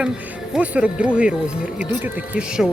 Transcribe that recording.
По 42 розмір. Ідуть отакі шорти.